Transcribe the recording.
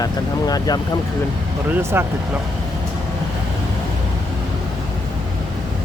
การทำงานยามค่ำคืนรื้อซากตึกเนาะ